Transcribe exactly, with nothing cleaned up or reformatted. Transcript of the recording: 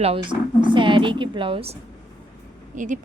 Blouse, శారీకి blouse ఇది.